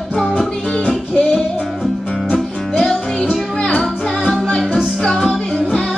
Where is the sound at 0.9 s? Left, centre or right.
Left.